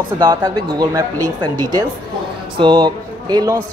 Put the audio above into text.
বক্সে দেওয়া থাকবে Google map links and details. So এই লঞ্চ।